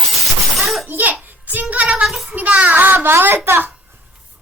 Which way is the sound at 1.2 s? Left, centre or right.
Right.